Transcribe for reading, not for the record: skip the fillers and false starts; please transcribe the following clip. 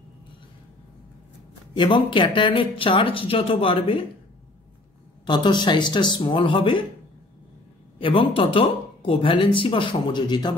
এবং ক্যাটায়নের চার্জ যত বাড়বে তত সাইজটা স্মল হবে এবং তত কোভ্যালেন্সি বা সমযোজিতা।